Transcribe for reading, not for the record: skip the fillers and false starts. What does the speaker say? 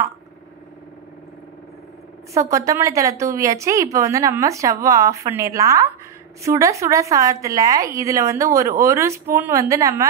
So கொத்தமல்லி தழை தூவியாச்சு. இப்போ வந்து நம்ம ஸ்டவ்வை ஆஃப் பண்ணிடலாம். சுட சுட சாதத்தில் இதில் வந்து ஒரு ஸ்பூன் வந்து நம்ம